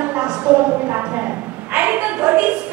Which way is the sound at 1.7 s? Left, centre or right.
Right.